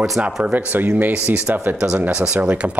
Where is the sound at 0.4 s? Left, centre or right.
Right.